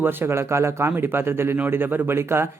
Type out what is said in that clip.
ವರ್ಷಗಳ ಕಾಲ ಕಾಮಿಡಿ ಪಾತ್ರದಲ್ಲಿ ನೋಡಿದವರು ಬಳಿಕ.